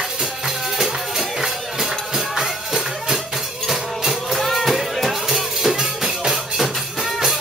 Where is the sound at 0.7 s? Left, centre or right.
Centre.